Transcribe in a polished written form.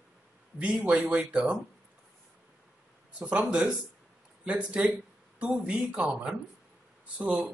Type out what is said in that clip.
Vyy term. So from this, let's take 2v common. So